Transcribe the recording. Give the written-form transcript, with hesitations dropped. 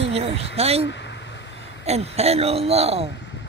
Your state and federal law.